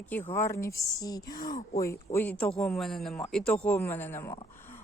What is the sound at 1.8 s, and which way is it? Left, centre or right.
A woman's voice, centre.